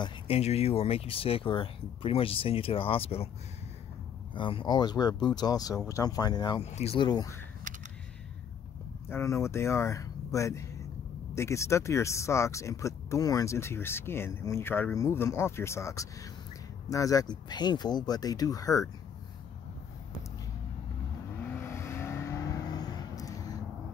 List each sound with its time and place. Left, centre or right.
0.0 s speech: left
4.3 s speech: left
9.1 s speech: centre
21.4 s vehicle: centre